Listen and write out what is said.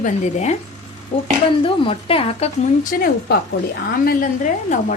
ಬಂದಿದೆ. ಉಪ್ಪು ಬಂದು ಮೊಟ್ಟೆ ಹಾಕಕ್ಕೆ ಮುಂಚೆನೇ ಉಪ್ಪು ಹಾಕ್ಕೊಳ್ಳಿ. ಆಮೇಲೆ ಅಂದರೆ ನಾವು.